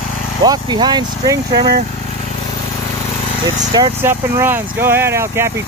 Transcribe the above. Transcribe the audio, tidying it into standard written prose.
Walk behind string trimmer. It starts up and runs. Go ahead, El Capi.